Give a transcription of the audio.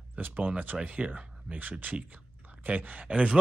This bone that's right here makes your cheek. Okay, and there's